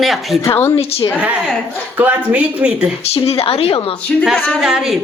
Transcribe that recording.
Ne yapıyordu? Ha, onun için. He. Kuvvet miydi? Şimdi de arıyor mu? Şimdi de Ha, şimdi arayayım.